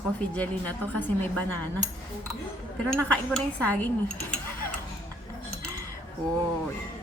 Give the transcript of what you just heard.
Coffee jelly na to kasi may banana. Pero nakain ko na yung saging eh. Oh.